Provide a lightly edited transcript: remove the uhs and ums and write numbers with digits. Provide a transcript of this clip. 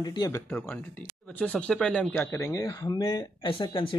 या vector quantity. बच्चों सबसे पहले हम क्या करेंगे, हमें ऐसा कंसीडर।